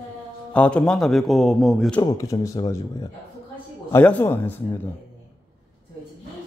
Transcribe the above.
아, 좀 만나 뵙고 뭐 여쭤볼 게 좀 있어가지고요. 약속하시고. 아, 약속은 안 했습니다. 네네. 저희 지금 회의.